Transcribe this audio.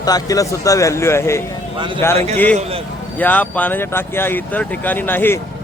टाकीला सुद्धा व्हॅल्यू आहे, कारण की या पाण्याच्या टाक्या इतर ठिकाणी नाही.